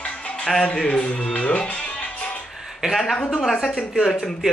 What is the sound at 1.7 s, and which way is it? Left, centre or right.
Music, left.